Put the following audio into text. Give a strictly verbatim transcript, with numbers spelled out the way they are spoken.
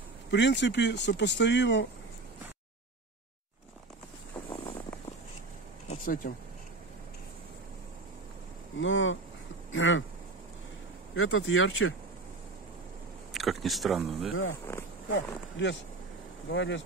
В принципе, сопоставимо вот с этим. Но этот ярче. Как ни странно, да? Да. О, лес. Давай лес.